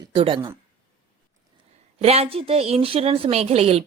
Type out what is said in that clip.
തുടങ്ങും. രാജ്യത്ത് ഇൻഷുറൻസ് മേഖലയിൽ